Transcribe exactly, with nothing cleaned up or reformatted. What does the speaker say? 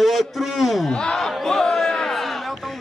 Outro. Apanha!